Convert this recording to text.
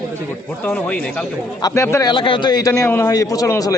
Vote তো এখনো হয়নি, কালকে ভোট। আপনি আপনার এলাকায় তো এইটা নিয়ে মনে হয় প্রচারণা চালাই।